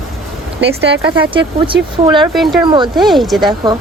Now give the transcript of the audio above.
Next একটা থাকছে কুচি ফুলার প্রিন্টের মধ্যে, এই যে দেখো।